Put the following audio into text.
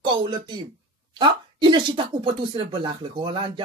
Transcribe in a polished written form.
Koude team. Ah, yu no si tak' un poti unsrefi belachelijk. Holland dya.